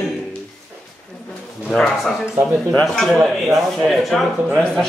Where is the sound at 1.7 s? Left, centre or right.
Centre.